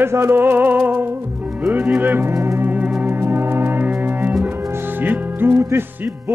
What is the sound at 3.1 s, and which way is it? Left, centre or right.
Music, right.